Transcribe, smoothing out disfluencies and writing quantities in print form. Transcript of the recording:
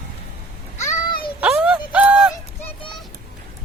Ay, Aa, aa.